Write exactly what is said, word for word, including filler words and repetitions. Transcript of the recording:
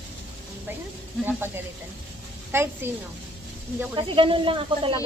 Ano ba yun? Pinapagalitan. Kahit sino. Hindi ako Kasi ganun lang ako talaga.